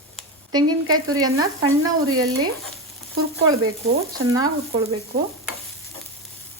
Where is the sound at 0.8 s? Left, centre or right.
Right.